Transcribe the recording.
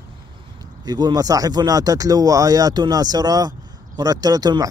يقول: مصاحفنا تتلو وآياتنا سرى، مرتلة.